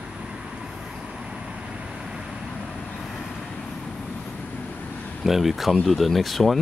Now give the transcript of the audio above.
Then we come to the next one.